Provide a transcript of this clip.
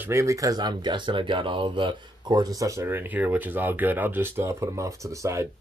Mainly because I'm guessing I got all the cords and such that are in here, which is all good. I'll just put them off to the side.